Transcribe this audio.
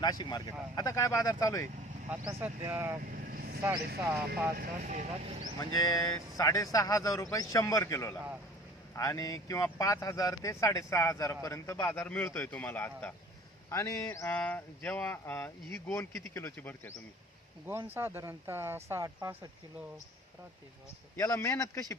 नाशिक मार्केटला. आता काय बाजार चालू आहे? आता सध्या 6.5, 5 असे जाते. म्हणजे 6,500 रुपये 100 किलोला आणि किंवा 5,000 ते 6,500 पर्यंत बाजार मिळतोय तुम्हाला आता. आणि जेव्हा ही गोण किती किलोची भरते तुम्ही? गोण साधारणतः 60-65 किलो राहते बुवा असं. याला मेहनत कशी?